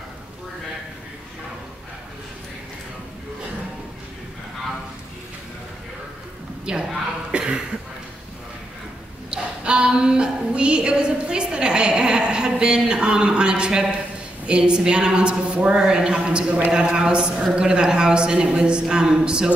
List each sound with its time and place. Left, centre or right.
6.6 s a woman's voice: centre
7.2 s cough: right
9.3 s a sound: right
14.4 s a woman's voice: right